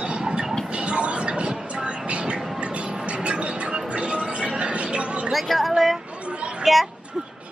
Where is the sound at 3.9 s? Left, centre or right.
Right.